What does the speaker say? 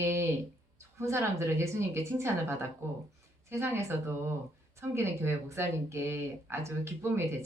좋은 사람들은 예수님께 칭찬을 받았고 세상에서도 섬기는 교회 목사님께 아주 기쁨이 되죠.